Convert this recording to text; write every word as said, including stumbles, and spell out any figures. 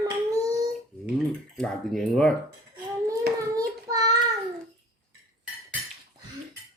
มามี อืมอยากกินเองด้วย มามีมามีปัง.